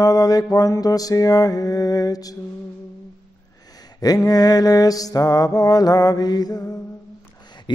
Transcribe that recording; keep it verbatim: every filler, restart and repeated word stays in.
Nada de cuanto se ha hecho. En él estaba la vida.